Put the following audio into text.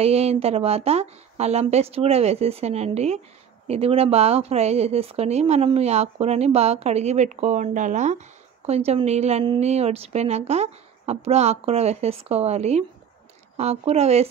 అయిన తర్వాత అల్లం పేస్ట్ కూడా వేసేసానండి. ఇది కూడా బాగా ఫ్రై చేసేసుకొని మనం ఈ ఆకుకూరని బాగా కడిగి పెట్టుకో ఉండాలి. కొంచెం నీళ్ళన్నీ ఒడిచిపోయినాక అప్పుడు ఆకుకూర వేసేసుకోవాలి. ఆకుకూర వేసి.